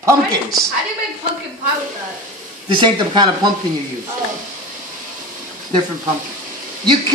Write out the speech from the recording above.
Pumpkins. How do you make pumpkin pie with that? This ain't the kind of pumpkin you use. Oh. Different pumpkin. You